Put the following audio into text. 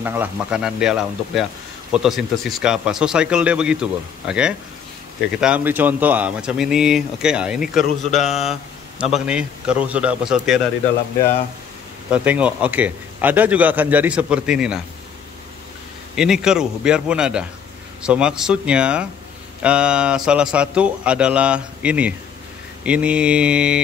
Lah makanan dia lah untuk dia fotosintesis ke apa. So cycle dia begitu, bro. Okey. Okey, kita ambil contoh macam ini. Okey, ini keruh sudah. Nampak ni, keruh sudah pasal tiada di dalam dia. Kita tengok. Okey, ada juga akan jadi seperti ini nah. Ini keruh biarpun ada. So maksudnya salah satu adalah ini. Ini.